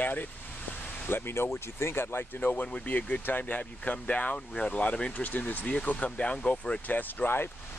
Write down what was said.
At it. Let me know what you think. I'd like to know when would be a good time to have you come down. We had a lot of interest in this vehicle. Come down, go for a test drive.